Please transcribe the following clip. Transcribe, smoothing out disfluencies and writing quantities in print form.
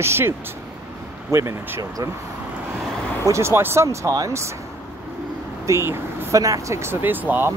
Shoot women and children, which is why sometimes the fanatics of Islam